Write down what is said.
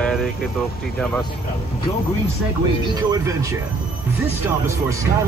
دے کے دو کو چیزاں بس۔ Go Green Segway Eco Adventure. This stop is for Sky.